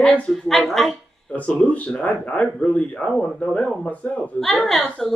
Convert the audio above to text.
Answer for it. A solution. I want to know that one myself. I don't have a solution.